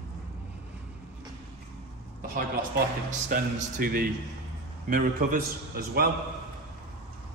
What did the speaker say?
The high gloss black extends to the mirror covers as well.